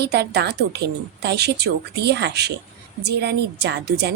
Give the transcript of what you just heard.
তার দাঁত ওঠেনি, তাই সে চোখ দিয়ে হাসে। যে রানীর জাদু জানে।